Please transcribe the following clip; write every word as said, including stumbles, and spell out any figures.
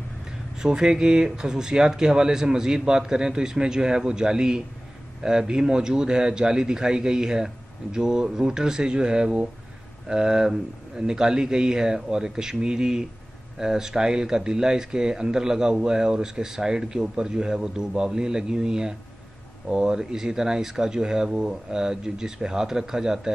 सोफ़े की खसूसियात के हवाले से मज़ीद बात करें तो इसमें जो है वो जाली भी मौजूद है, जाली दिखाई गई है जो रूटर से जो है वो निकाली गई है और कश्मीरी स्टाइल का दिला इसके अंदर लगा हुआ है और उसके साइड के ऊपर जो है वो दो बावलियाँ लगी हुई हैं। और इसी तरह इसका जो है वो जिस पे हाथ रखा जाता है।